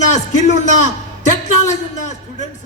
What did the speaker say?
Skill ఉన్న, technology ఉన్న students.